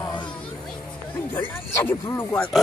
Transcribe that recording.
연락이 부르고.